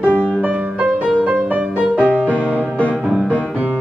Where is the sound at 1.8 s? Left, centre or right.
Right.